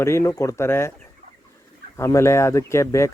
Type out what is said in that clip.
ಮರಿನೂ ಕೊಡ್ತಾರೆ. ಆಮೇಲೆ ಅದಕ್ಕೆ.